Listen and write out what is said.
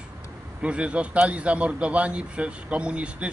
Którzy zostali zamordowani przez komunistycznych.